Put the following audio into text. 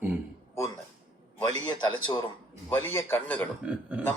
1. വലിയ തലച്ചോറും വലിയ കണ്ണുകളും.